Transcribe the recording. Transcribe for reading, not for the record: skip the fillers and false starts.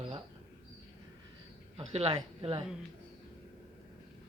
ละ อ่ะขึ้นอะไรขึ้นอะไร